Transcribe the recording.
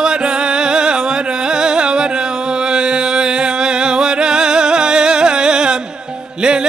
Were were were were.